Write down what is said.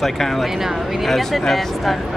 Like kind of like. I know. We need to get the dance done.